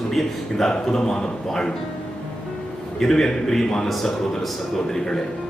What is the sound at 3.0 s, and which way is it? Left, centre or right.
Speech, centre.